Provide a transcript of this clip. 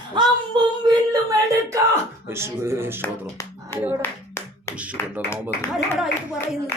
അമ്പും വില്ലും എടുക്ക. യേശുവേ സ്തോത്രം. ആരോടാ? യേശുവിന്റെ നാമത്തിൽ. ആരോടാ ഇത് പറയുന്നത്?